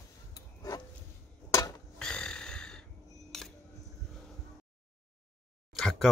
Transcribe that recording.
가까워.